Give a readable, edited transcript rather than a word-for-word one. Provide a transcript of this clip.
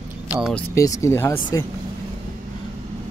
और स्पेस के लिहाज से।